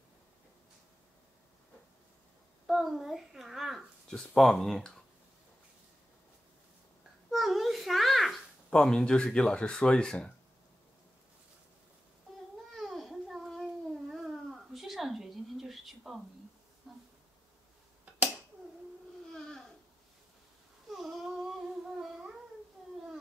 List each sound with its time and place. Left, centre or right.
2.6 s a child's voice: centre
7.2 s babbling: centre
8.6 s speech: centre
12.7 s a sound: centre
19.3 s a sound: centre
20.9 s babbling: centre